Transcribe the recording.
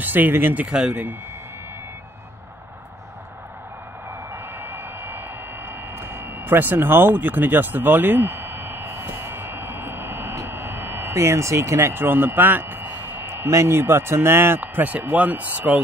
Receiving and decoding. Press and hold, you can adjust the volume. BNC connector on the back, menu button there, press it once, scroll.